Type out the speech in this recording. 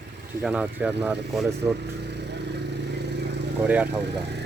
ঠিকানা হচ্ছে আপনার কলেজ রোড, গড়িয়া ঠাকুরগাঁও।